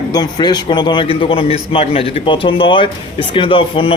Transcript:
একদম ফ্রেশ, কোনো ধরনের কিন্তু কোনো মিসমার্ক নাই। যদি পছন্দ হয় স্ক্রিনে দেওয়া ফোন।